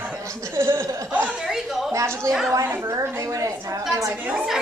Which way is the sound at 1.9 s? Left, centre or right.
Right.